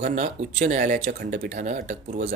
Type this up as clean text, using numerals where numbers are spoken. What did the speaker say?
दोघांना उच्च न्यायालयाच्या खंडपीठानं अटकपूर्व.